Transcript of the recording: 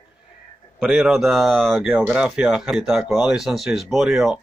Priroda, geografija i tako, ali sam se izborio.